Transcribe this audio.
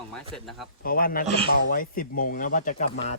หน่อไม้เสร็จนะครับ เพราะว่านัดกับเปาไว้10 โมงนะว่าจะกลับมา